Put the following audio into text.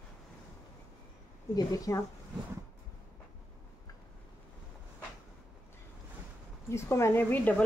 ये देखें आप, जिसको मैंने अभी डबल।